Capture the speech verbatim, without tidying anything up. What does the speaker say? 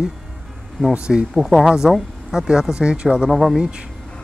Não sei por qual razão, a terra está sendo retirada novamente.